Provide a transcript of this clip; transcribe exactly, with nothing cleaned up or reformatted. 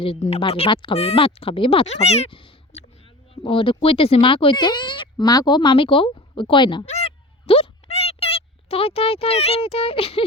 ভাত খাবে, ভাত খাবে, ভাত খাবে। ওটা কইতেছে মা, কইতে মা কও, মামি কও, কয় না। দূর। তাই তাই তাই তাই তাই।